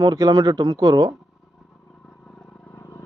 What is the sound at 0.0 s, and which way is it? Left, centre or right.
Speech, right.